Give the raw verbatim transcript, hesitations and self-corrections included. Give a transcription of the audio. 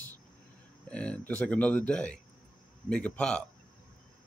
And just like another day, make it pop.